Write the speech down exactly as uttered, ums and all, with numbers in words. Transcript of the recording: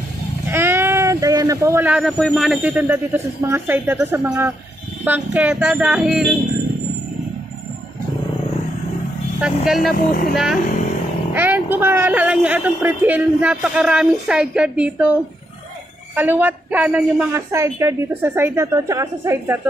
And ayan na po, wala na po yung mga nagtitinda dito sa mga side na to, sa mga bangketa dahil tanggal na po sila. And kung maaalala nyo, itong Pritil, napakaraming sidecar dito. Kaliwat kanan yung mga sidecar dito sa side na to, tsaka sa side na to.